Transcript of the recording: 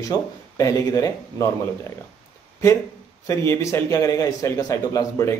पहले की तरह नॉर्मल हो जाएगा। फिर ये भी सेल क्या करेगा, इस सेल का साइटोप्लाज्म बढ़ेगा।